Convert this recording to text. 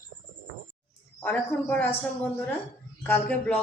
অনেকক্ষণ পর আসলাম বন্ধুরা, কালকে ব্লগ।